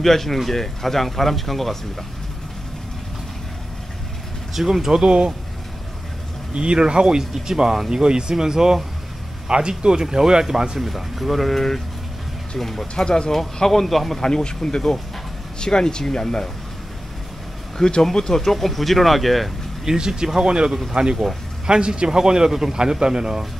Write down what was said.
준비하시는 게 가장 바람직한 것 같습니다. 지금 저도 이 일을 하고 있지만 이거 있으면서 아직도 좀 배워야 할 게 많습니다. 그거를 지금 뭐 찾아서 학원도 한번 다니고 싶은데도 시간이 지금이 안 나요. 그 전부터 조금 부지런하게 일식집 학원이라도 좀 다니고 한식집 학원이라도 좀 다녔다면은.